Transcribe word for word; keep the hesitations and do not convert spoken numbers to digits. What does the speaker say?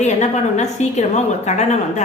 என்ன பண்ணணும்னா சீக்கிரமாக உங்கள் கடனை வந்து.